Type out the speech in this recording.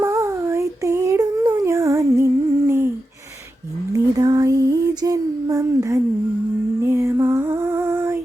തേടുന്നു ഞാൻ നിന്നെ, ഇന്നിതാ ഈ ജന്മം ധന്യമായി.